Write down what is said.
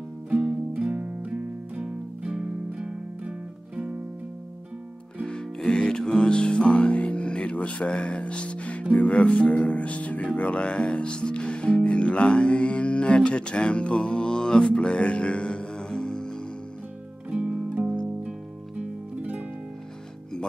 It was fine, it was fast, we were first, we were last, in line at the temple of pleasure.